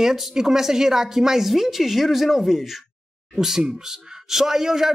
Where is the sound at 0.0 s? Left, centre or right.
Centre.